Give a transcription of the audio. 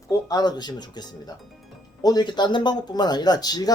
꼭 알아두시면 좋겠습니다. 오늘 이렇게 닦는 방법뿐만 아니라 질감.